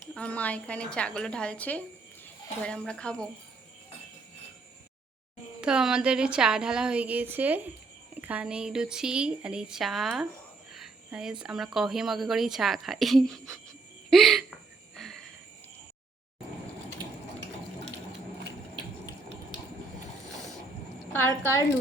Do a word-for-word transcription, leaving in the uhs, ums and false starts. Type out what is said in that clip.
আমার মা এখানে চাগুলো ঢালছে, এবারে আমরা খাবো। তো আমাদের এই চা ঢালা হয়ে গিয়েছে, এখানে এই লুচি আর এই চা। আমরা কফি মগে করেই চা খাই। কার কার?